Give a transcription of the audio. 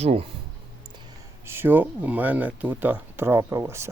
Що у мене тут трапилося.